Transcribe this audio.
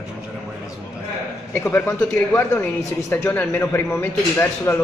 Raggiungere buoni risultati. Ecco, per quanto ti riguarda un inizio di stagione almeno per il momento diverso dallo